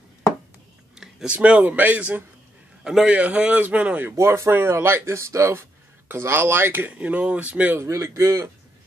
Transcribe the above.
It smells amazing. I know your husband or your boyfriend will like this stuff, because I like it. You know, it smells really good.